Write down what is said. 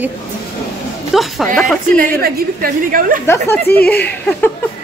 تحفة، ده خطير. أنا ليه بجيبك تعملي جولة؟ ده خطير.